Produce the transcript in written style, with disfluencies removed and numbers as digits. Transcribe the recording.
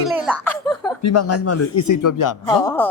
လေးလား။ ပြီးမှငါညီမလေးအေးဆေးပြောပြမယ်နော်။ ဟုတ်ဟုတ်။